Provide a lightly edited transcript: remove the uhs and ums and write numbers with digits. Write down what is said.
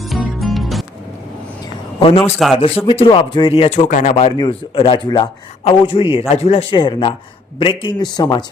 નમસ્કાર દર્શક મિત્રો, આપ જોઈ રહ્યા છો કાનાબાર ન્યૂઝ રાજુલા. આવો જોઈએ રાજુલા શહેરના બ્રેકિંગ સમાચાર.